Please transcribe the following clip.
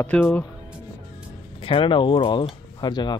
तो Canada overall हर जगह।